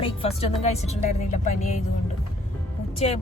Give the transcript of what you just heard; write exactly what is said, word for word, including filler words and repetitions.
Breakfast ഒന്നും കഴിച്ചിട്ടുണ്ടായിരുന്നില്ല പനി ആയതുകൊണ്ട്. ഉച്ച.